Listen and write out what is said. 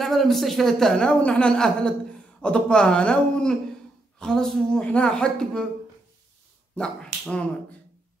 نعمل المستشفيات هنا ونحن نأهل أطباء هنا خلاص وإحنا حق. نعم.